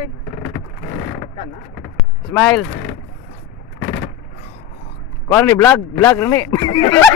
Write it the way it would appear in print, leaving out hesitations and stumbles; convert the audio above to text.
Smile. Kuan ni vlog, vlog ni.